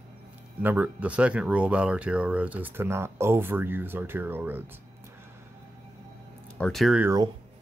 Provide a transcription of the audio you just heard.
The second rule about arterial roads is to not overuse arterial roads. Arterial.